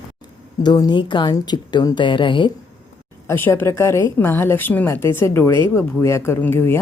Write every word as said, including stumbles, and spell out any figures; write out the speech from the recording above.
दोन्ही कान चिकटवून तयार आहेत. अशा प्रकारे महालक्ष्मी मातेचे डोळे व भुवया करून घेऊया.